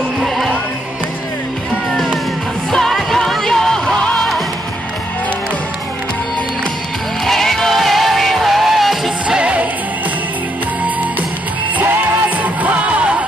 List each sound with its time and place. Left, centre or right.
0.2 s music: centre
2.7 s music: centre
7.2 s music: centre
9.4 s music: centre
11.8 s music: right